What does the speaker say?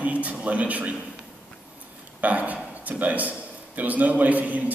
Telemetry back to base. There was no way for him